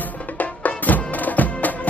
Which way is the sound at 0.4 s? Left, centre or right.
Left.